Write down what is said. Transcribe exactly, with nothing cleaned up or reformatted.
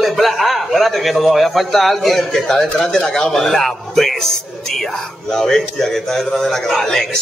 Ah, espérate, que todavía falta alguien. El que está detrás de la cámara. La bestia. La bestia que está detrás de la cámara. Alex.